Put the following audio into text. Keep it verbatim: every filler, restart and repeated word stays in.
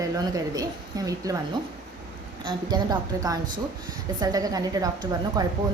എന്ന് കരുതി ഞാൻ വീട്ടിൽ വന്നു. പിറ്റേന്ന് ഡോക്ടറെ കാണിച്ചു. റിസൾട്ടൊക്കെ കണ്ടിട്ട് ഡോക്ടർ പറഞ്ഞു കുഴപ്പമൊന്നും.